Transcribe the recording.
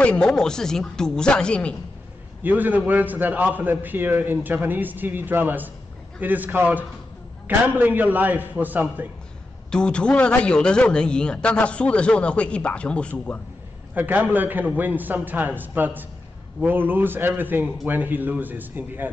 为某某事情赌上性命。 Using the words that often appear in Japanese TV dramas, it is called gambling your life for something. 赌徒呢，他有的时候能赢啊，但他输的时候呢，会一把全部输光。 A gambler can win sometimes, but will lose everything when he loses in the end.